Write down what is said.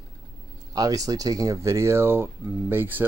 Obviously, taking a video makes it